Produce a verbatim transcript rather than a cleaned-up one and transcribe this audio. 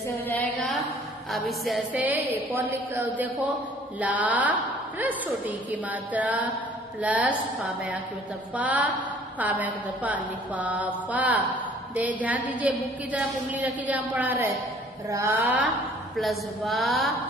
हो जाएगा। अब इससे ऐसे एक और लिख देखो, ला प्लस छोटी की मात्रा प्लस फा में आखिर फा, फा में आखिर फा, लिफाफा। दे ध्यान दीजिए, बुक की तरफ उंगली रखी जहाँ पढ़ा रहे। रा प्लस वा।